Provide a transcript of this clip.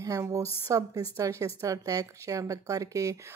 हैं वो सब बिस्तर शिस्तर तय करके।